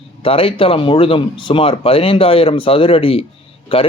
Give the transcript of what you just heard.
தரைத்தளம் முழுதும் சுமார் 15,000 சதுரடி.